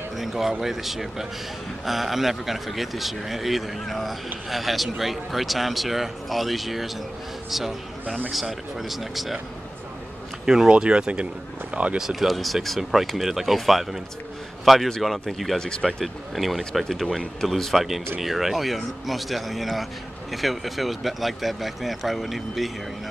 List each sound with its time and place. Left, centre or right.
0.2 s speech: centre
8.3 s speech: centre
10.4 s speech: centre
12.0 s a man's voice: centre
15.6 s speech: centre
16.0 s speech: centre